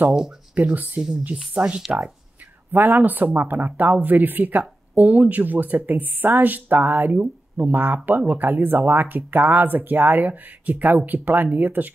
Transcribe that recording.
Sol pelo signo de Sagitário. Vai lá no seu mapa natal, verifica onde você tem Sagitário no mapa, localiza lá que casa, que área, que caiu, que planetas.